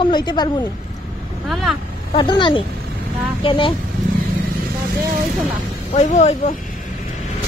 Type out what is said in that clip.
লইতে পারবো নি? না, না। পারতো না নি? না। কেনে? বাদে অইতো না। অইব, অইব।